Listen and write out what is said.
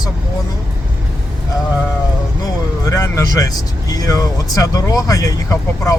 Обгону. Ну, реально жесть. І оця дорога, я їхав по праву.